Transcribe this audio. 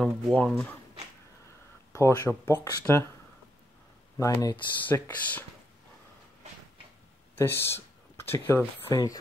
One Porsche Boxster 986. This particular vehicle